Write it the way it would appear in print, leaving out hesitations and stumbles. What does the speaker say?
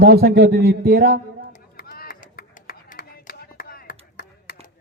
धावसंख्या होती ती 13.